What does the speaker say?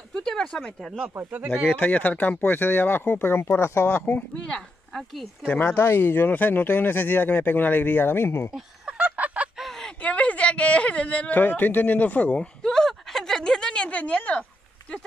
Tú te vas a meter, no, pues entonces. De aquí está, ya está el campo ese de ahí abajo, pega un porrazo abajo. Mira, aquí. Te mata y yo no sé, no tengo necesidad que me pegue una alegría ahora mismo. Qué bestia que es, desde luego. Estoy encendiendo el fuego. Tú, encendiendo ni encendiendo.